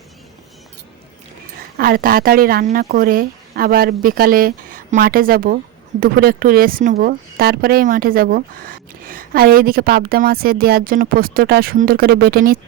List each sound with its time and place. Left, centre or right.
1.8 s speech: right